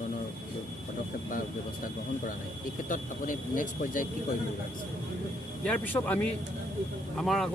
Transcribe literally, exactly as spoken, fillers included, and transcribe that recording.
ধৰণৰ পদক্ষেপ বা ব্যৱস্থা গ্ৰহণ কৰা নাই। এই ক্ষেত্ৰত আপুনি নেক্সট পৰ্যায়ত কি কৰিম বুলি ভাবিছে? ইয়াৰ পিছত আমি আমাৰ।